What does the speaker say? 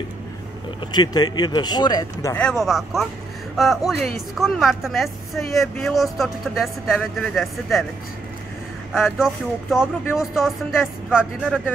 Čitaj, ideš. U redu. Da. Evo ovako. Ulje Iskon marta meseca je bilo 149,99. Dok je u oktobru bilo 182 dinara.